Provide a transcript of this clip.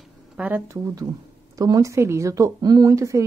Para tudo. Tô muito feliz, eu tô muito feliz.